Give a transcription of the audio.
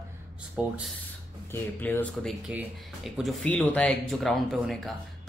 Sports के players को देख के एक वो जो फील होता है एक जो ग्राउंड पे होने का।